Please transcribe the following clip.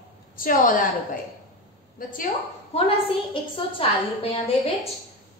14 روپے۔ بچیو، ہن اسیں 140 روپیاں دے وچ۔